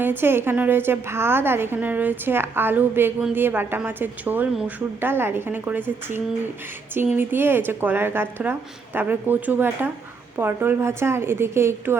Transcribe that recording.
হয়েছে। এখানে রয়েছে ভাত, আর এখানে রয়েছে আলু বেগুন দিয়ে বাটা মাছের ঝোল, মুসুর ডাল, আর এখানে করেছে চিংড়ি চিংড়ি দিয়ে এই যে কলার গাথরা, তারপরে কচু বাটা, পটল ভাজা, আর এদিকে একটু।